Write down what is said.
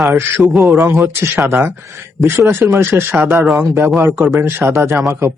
আর শুভ রং হচ্ছে সাদা। বৃষ রাশির মানুষের সাদা রং ব্যবহার করবেন, সাদা জামা কাপড়।